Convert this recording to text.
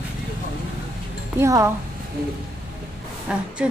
你好。啊，这。